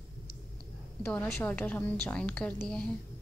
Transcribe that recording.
दोनों शोल्डर हमने जॉइंट कर दिए हैं।